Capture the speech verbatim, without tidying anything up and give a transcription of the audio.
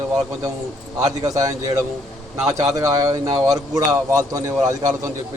వాళ్ళకు కొంచెం ఆర్థిక సాయం చేయడము, నా చేతగా అయిన వరకు కూడా వాళ్ళతోని, వాళ్ళ అధికారులతో చెప్పి.